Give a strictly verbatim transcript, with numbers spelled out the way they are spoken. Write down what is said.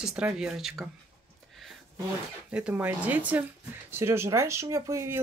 Сестра Верочка. Вот, это мои дети. Сережа раньше у меня появился.